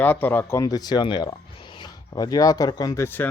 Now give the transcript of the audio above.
Радіатора кондиціонера. Радіатор кондиціонера.